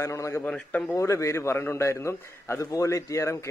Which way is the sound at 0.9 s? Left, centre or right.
Left.